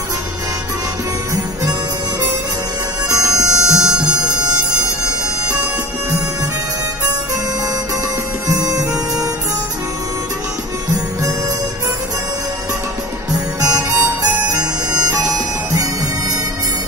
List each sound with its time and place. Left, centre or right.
1.3 s music: right
3.1 s music: right
8.5 s music: right
13.3 s music: right